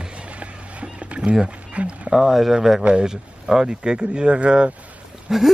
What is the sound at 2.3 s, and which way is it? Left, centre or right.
Speech, centre.